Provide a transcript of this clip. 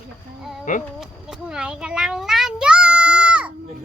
เด็กน้อยกำลังนอนอยู่.